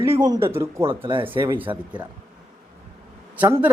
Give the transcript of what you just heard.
பள்ளிகொண்ட திருக்கோலத்தில் சேவை சாதிக்கிறார். சந்திர.